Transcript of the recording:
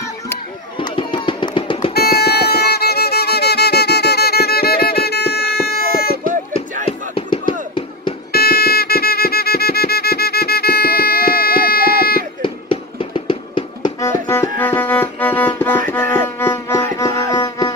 Bă, că ce-ai făcut, bă?